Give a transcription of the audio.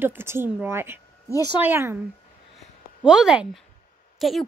Of the team, right? Yes, I am. Well then, get your